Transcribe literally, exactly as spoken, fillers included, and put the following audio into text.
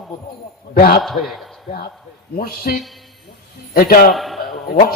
বেহাত হয়ে গেছে। মসজিদ এটা।